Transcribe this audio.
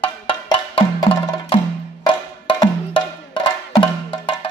(no speech)